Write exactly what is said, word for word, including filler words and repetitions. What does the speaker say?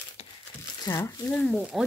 자, 이건 뭐.